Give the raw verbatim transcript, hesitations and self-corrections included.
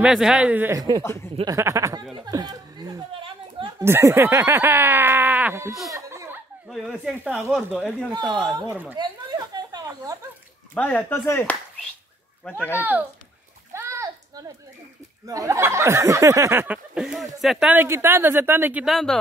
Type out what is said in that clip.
Meses ahí, dice. No, yo decía que estaba gordo, él dijo que estaba de forma. Él no dijo que estaba gordo. Vaya, entonces. Cuente, gallito. Dos. No, no, no. Se están desquitando, se están desquitando.